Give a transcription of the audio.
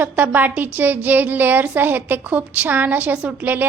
शकता बाटीचे जे लेयर्स आहेत ते खूप छान असे सुटलेले.